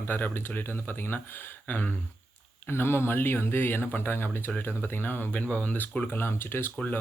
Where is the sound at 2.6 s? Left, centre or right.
Left.